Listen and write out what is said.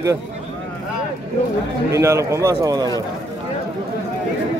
Qiynalib qolmasin odamlar.